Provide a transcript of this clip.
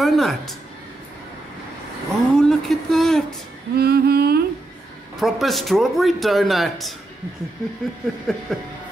Donut. Oh, look at that. Proper strawberry donut.